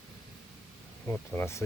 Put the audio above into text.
От вона.